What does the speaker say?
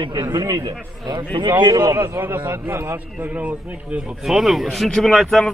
Білмейді. Сонымен келіп алды. Звондап айтқан, ашық программасымен кіреді. Соны үшінші күні айтсаңыз.